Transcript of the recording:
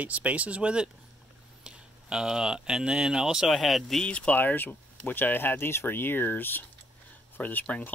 spaces with it. And then also I had these pliers, which I had these for years for the spring.